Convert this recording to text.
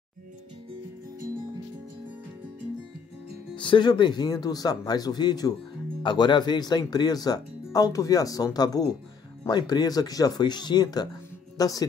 Sejam bem-vindos a mais um vídeo. Agora é a vez da empresa Auto Viação Tabu, uma empresa que já foi extinta da cidade.